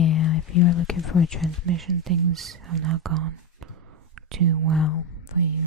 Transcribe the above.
Yeah, if you are looking for a transmission, things have not gone too well for you.